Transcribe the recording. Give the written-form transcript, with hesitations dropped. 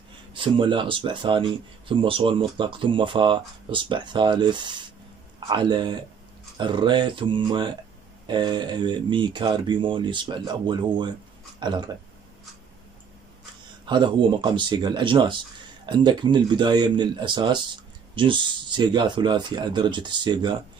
ثم لا إصبع ثاني، ثم صول مطلق، ثم فا إصبع ثالث على الري، ثم مي كار بيمول الإصبع الأول هو على الري. هذا هو مقام السيجا. الأجناس عندك من البداية من الأساس جنس سيجا ثلاثي على درجة السيجا.